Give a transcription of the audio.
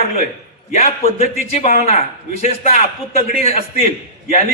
हरलोय. या पद्धतीची भावना विशेषतः आपू तगडी असतील यांनी.